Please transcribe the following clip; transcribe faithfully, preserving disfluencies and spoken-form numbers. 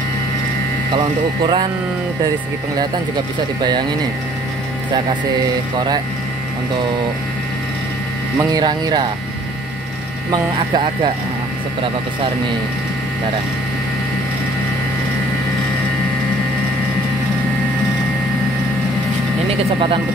Kalau untuk ukuran dari segi penglihatan juga bisa dibayangin nih. Saya kasih korek untuk mengira-ngira, mengagak-agak seberapa besar nih barang. Ini kecepatan.